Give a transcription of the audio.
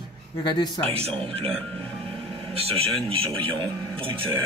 Regardez ça. Exemple. Ce jeune Nigérian, Bruter.